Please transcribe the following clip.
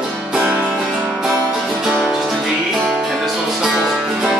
Just a D and this little simple.